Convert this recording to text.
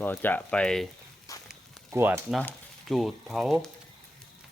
ก็จะไป กวดเนาะจูดเผา